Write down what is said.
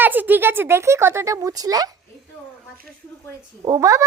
আছে, ঠিক আছে, দেখি কতটা মুছলে। এই তো মাত্র শুরু করেছি। ও বাবা।